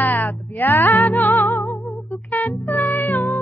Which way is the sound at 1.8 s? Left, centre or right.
Centre.